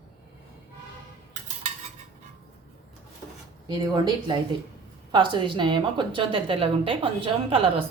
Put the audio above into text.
ఇదిగోండి ఇట్లా అయితే ఫస్ట్ తీసిన ఏమో కొంచెం తెల్ల తెల్లగా ఉంటే కొంచెం కలర్ వస్తుంది.